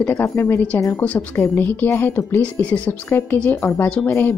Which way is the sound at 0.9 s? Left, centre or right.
Left.